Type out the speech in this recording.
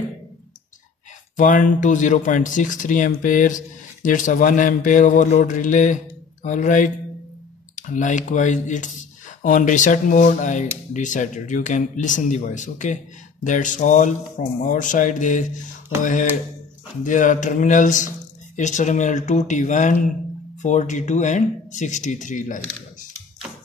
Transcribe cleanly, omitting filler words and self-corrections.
1 to 0.63 amperes. It's a 1 ampere overload relay. All right, likewise it's on reset mode. I reset it. You can listen the voice. Okay, that's all from our side. Over here there are terminals. It's terminal 2T1, 42 and 63 likewise.